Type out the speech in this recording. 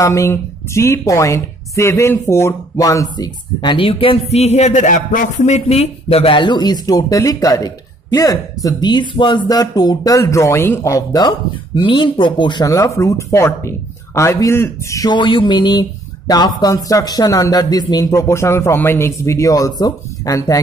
Coming 3.7416, and you can see here that approximately the value is totally correct. Clear? So this was the total drawing of the mean proportional of root 14. I will show you many tough construction under this mean proportional from my next video also, and thank